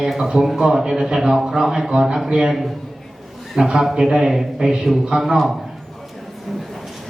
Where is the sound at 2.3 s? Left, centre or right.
Right.